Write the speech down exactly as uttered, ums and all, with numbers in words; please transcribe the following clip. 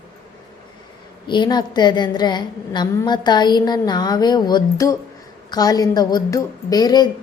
ಏನಾಗ್ತಾ ಇದೆ ಅಂದರೆ, ನಮ್ಮ ತಾಯಿನ ನಾವೇ ಒದ್ದು, ಕಾಲಿಂದ ಒದ್ದು ಬೇರೆ.